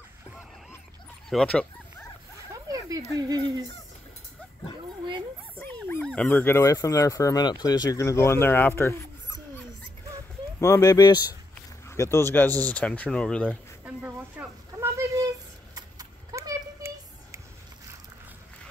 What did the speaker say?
Okay, watch out. Come here, babies. You winsies. Ember, get away from there for a minute, please. You're going to go in there after. Come on, babies. Get those guys' attention over there. Ember, watch out. Come on, babies. Come here, babies.